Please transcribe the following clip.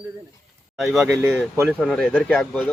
ಇವಾಗ ಇಲ್ಲಿ ಪೊಲೀಸನವರು ಹೆದರಿಕೆ ಆಗ್ಬೋದು.